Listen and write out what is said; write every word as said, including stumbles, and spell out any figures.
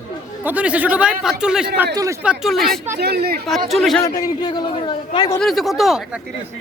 কত নিচ্ছে ছোট ভাই? পাঁচচল্লিশ, পাঁচচল্লিশ, পাঁচচল্লিশ, পাঁচচল্লিশ হাজার টাকা বিক্রি হয়ে গেল। ভাই, কত নিচ্ছে? কত?